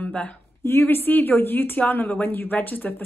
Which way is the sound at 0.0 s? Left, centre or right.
Left.